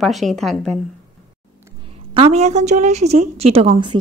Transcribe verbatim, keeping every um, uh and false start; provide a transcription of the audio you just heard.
পাশেই থাকবেন। আমি এখন চলে এসেছি চিটাগং।